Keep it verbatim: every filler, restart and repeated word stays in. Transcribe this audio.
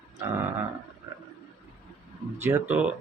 যিহেতু।